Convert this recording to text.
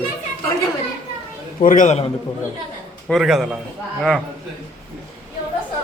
पोरगा झाला म्हणजे पोरगा, पोरगा झाला. हा.